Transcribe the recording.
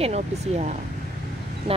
Official. Nah,